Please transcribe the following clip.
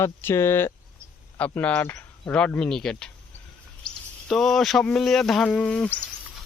হচ্ছে আপনার রড মিনিকেট। তো সব মিলিয়ে ধান।